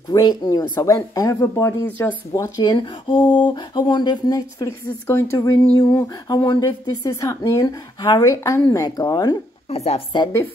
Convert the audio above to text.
Great news. So when everybody is just watching, oh, I wonder if Netflix is going to renew. I wonder if this is happening. Harry and Meghan, as I've said before,